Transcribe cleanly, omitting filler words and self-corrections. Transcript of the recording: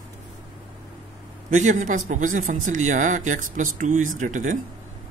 देखिए, अपने पास proposition function लिया कि x plus 2 is greater than।